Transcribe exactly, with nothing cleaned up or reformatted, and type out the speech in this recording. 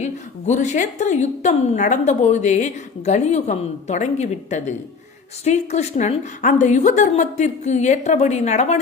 குருஷேத்திர யுத்தம் நடந்தபொழுதே கலியுகம் தொடங்கிவிட்டது. ஸ்ரீகிருஷ்ணன் அந்த யுக தர்மத்திற்கு ஏற்றபடி நடவடிக்கை.